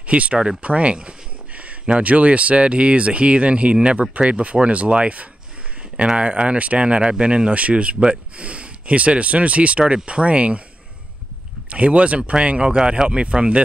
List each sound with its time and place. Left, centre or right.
0.0 s speech: right
0.6 s a sound: right
1.9 s speech: right
11.7 s speech: right